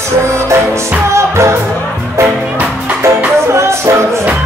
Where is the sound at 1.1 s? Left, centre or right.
Right.